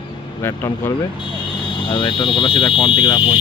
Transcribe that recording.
Right turn କରବେ। ଆଉ right turn କଲେ ସିଧା କଣ୍ଟିକରା।